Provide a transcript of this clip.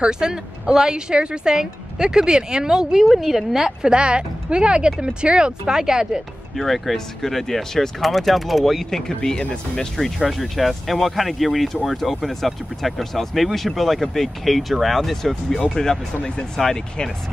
Person, a lot of you sharers were saying there could be an animal. We would need a net for that. We got to get the material and spy gadgets. You're right, Grace. Good idea. Sharers, comment down below what you think could be in this mystery treasure chest and what kind of gear we need to order to open this up to protect ourselves. Maybe we should build a big cage around it so if we open it up and something's inside, it can't escape.